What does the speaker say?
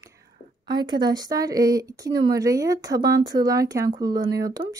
Arkadaşlar 2 numarayı taban tığlarken kullanıyordum.